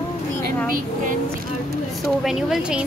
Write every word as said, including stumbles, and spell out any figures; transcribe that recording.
And we can see. So when you will change.